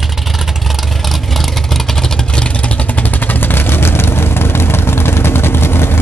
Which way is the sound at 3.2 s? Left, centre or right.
Left.